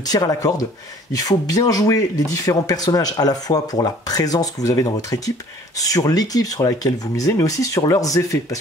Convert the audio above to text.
Tir à la corde. Il faut bien jouer les différents personnages à la fois pour la présence que vous avez dans votre équipe, sur l'équipe sur laquelle vous misez, mais aussi sur leurs effets. Parce